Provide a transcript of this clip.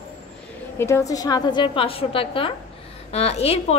এটা হচ্ছে 7500 টাকা। এরপর।